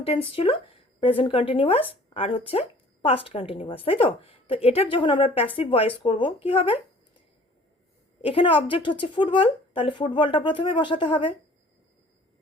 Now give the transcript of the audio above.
Tense ছিল? Present continuous আর হচ্ছে past continuous, তাই তো? তো এটার যখন আমরা প্যাসিভ ভয়েস করব, কি হবে? এখানে অবজেক্ট হচ্ছে ফুটবল, তাহলে ফুটবলটা প্রথমে বসাতে হবে।